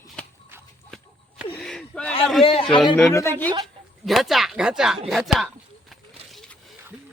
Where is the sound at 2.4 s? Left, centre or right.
Left.